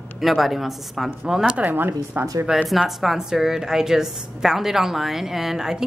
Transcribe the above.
Nobody wants to sponsor. Well, not that I want to be sponsored, but it's not sponsored. I just found it online and I think